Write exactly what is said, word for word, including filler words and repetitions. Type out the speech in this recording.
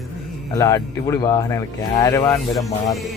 നല്ല അടിപൊളി വാഹനങ്ങൾ, കാരവാൻ വരെ മാറി.